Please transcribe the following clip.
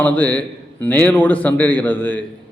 ஆனது நிழலோடு சண்டையிடுகிறது.